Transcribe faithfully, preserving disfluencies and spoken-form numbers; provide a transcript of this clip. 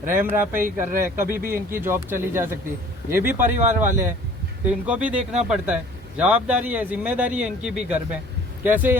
रहम राह पे ही कर रहे हैं, कभी भी इनकी जॉब चली जा सकती है। ये भी परिवार वाले हैं, तो इनको भी देखना पड़ता है। जवाबदारी है, जिम्मेदारी है इनकी भी घर में। कैसे।